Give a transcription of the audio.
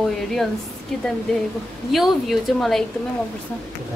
हेरिहाल्नुहोस् के दामी देखेको। यो भ्यू चाहिँ मलाई एकदमै मनपर्छ।